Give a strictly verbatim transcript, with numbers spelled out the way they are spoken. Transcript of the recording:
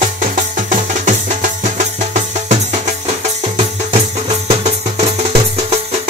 (no speech)